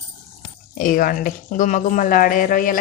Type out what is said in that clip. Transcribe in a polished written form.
ఇగోండి గుమ్మగుమ్మలాడే రొయ్యల.